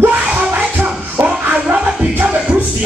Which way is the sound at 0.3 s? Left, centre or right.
Right.